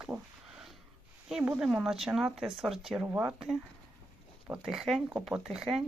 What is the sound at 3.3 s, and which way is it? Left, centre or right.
Speech, centre.